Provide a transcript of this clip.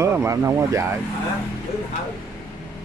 Mà anh không có chạy.